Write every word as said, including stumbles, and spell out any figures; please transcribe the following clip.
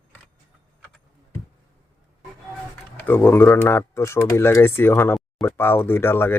তো বন্ধুরা, নাট তো সবই লাগাইছি, এখন আবার পাও দুইটা লাগাই।